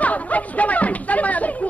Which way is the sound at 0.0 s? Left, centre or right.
Left.